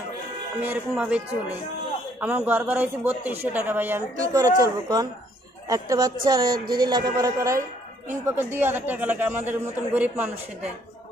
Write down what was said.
আমি এরকমভাবে চলি। আমার ঘর ভাড়া হয়েছে 3200 টাকা ভাই, আমি কী করে চলবো কোন? একটা বাচ্চার যদি লেখাপড়া করাই ইনপক্ষে 2000 টাকা লাগে আমাদের মতন গরিব মানুষের দেয়।